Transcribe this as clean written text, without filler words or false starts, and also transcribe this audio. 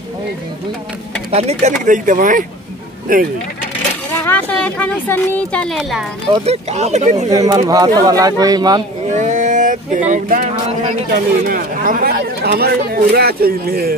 तनिक तनिक देख देबै। रहा तो एखन से नहीं चलेला। ओते का मन भात वाला कोई मन हमार पूरा चाहिए।